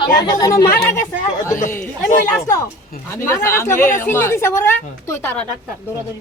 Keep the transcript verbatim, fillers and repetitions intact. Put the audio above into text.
মারা গেছে, আমি ওই লাস্ট মারা গেছে, পরে সিল্লি দিছে, পরে তুই তারা ডাক্তার দৌড়াদৌড়ি।